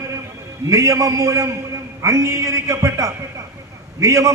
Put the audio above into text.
നിയമം മൂലം അംഗീകരിക്കപ്പെട്ട നിയമം.